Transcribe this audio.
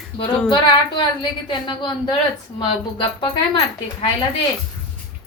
बरोबर 8 वाजले की त्यांना गोंधळच. मग गप्पा काय मारते, खायला दे.